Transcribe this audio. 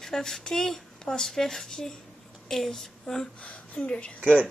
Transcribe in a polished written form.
50 plus 50 is 100. Good.